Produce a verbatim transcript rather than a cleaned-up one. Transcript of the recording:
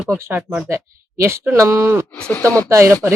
ಹೋಗಿ ಸ್ಟಾರ್ಟ್ ಮಾಡಿದೆ. ಎಷ್ಟು ನಮ್ಮ ಸುತ್ತಮುತ್ತ ಇರೋ.